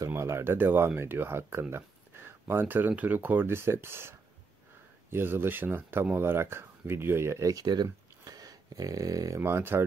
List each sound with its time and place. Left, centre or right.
0.1 s speech: right
7.6 s speech: right
9.4 s speech: right